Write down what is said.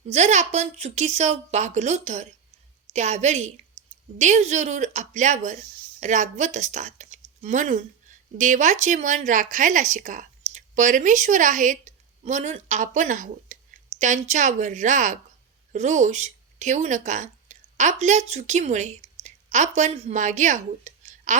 जर आपण चुकीचं वागलो तर त्यावेळी देव जरूर आपल्यावर रागवत असतात. म्हणून देवाचे मन राखायला शिका. परमेश्वर आहेत म्हणून आपण आहोत. त्यांच्यावर राग रोष ठेवू नका. आपल्या चुकीमुळे आपण मागे आहोत.